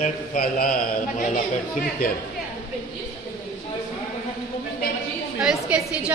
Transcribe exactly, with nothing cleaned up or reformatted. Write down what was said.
Faz lá, mora lá perto do cemitério. Eu esqueci de